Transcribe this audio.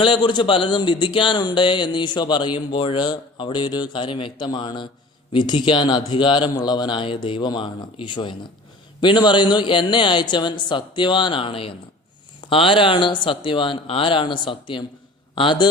നിങ്ങളെക്കുറിച്ച് പലതും വിധിക്കാനുണ്ട് എന്ന് ഈശോ പറയുമ്പോൾ അവിടെ ഒരു കാര്യം വ്യക്തമാണ്, വിധിക്കാൻ അധികാരമുള്ളവനായ ദൈവമാണ് ഈശോ എന്ന്. വീണ്ടും പറയുന്നു, എന്നെ അയച്ചവൻ സത്യവാനാണ് എന്ന്. ആരാണ് സത്യവാൻ? ആരാണ് സത്യം? അത്